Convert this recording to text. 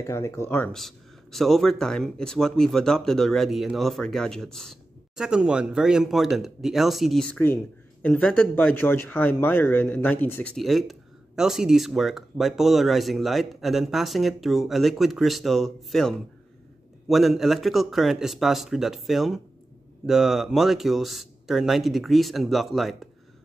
Mechanical arms. So over time, it's what we've adopted already in all of our gadgets. Second one, very important, the LCD screen. Invented by George High Meyerink in 1968, LCDs work by polarizing light and then passing it through a liquid crystal film. When an electrical current is passed through that film, the molecules turn 90 degrees and block light.